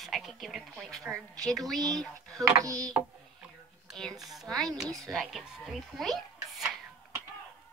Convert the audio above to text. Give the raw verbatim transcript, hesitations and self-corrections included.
I could give it a point for jiggly, pokey, and slimy, so that gets three points.